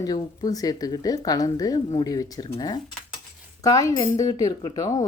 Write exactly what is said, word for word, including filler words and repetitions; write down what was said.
கொஞ்சம் உப்பும் சேர்த்துக்கிட்டு கலந்து மூடி வச்சுருங்க. காய் வெந்துக்கிட்டு இருக்கட்டும்.